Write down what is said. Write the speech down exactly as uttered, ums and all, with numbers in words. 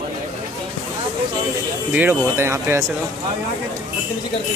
भीड़ बहुत है यहाँ पे ऐसे तो।